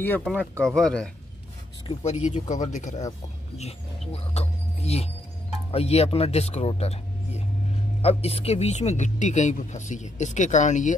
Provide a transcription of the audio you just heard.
ये अपना कवर है, इसके ऊपर ये जो कवर दिख रहा है आपको, ये पूरा कवर ये, और ये अपना डिस्क रोटर है ये। अब इसके बीच में गिट्टी कहीं पे फंसी है, इसके कारण ये।